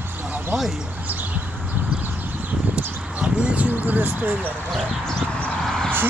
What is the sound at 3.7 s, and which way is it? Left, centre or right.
Speech, right.